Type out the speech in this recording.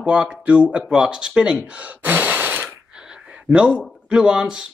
Quark to a quarks spinning. No gluons.